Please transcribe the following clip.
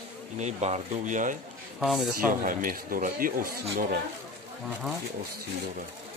Инаи бардовияй. Фаҳмида, фаҳмида. Мехдора. И остиндора. И остиндора.